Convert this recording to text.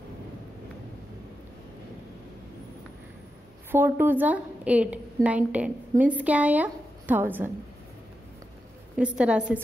4 2 ज़ा 8 9 10 मीन्स क्या आया 1000। इस तरह से।